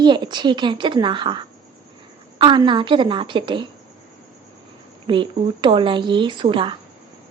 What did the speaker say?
ရဲ့အခြေခံပြဿနာဟာအာဏာပြဿနာဖြစ်တယ်။နွေဦးတော်လှန်ရေးဆိုတာ။